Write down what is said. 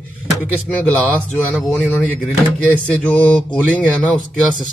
क्योंकि इसमें ग्लास जो है ना वो नहीं, उन्होंने ये ग्रिलिंग किया, इससे जो कूलिंग है ना उसका।